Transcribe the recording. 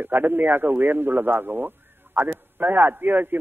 கடுமையாக உயர்ந்துள்ளதாகவும் அதே அத்தியாவசிய.